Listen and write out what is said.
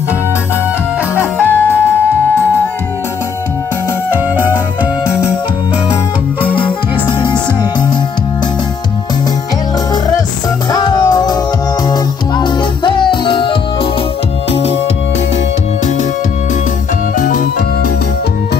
Este dice el reciclado pariente.